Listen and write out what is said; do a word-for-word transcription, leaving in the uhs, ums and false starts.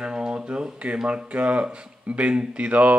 Tenemos otro que marca veintidós.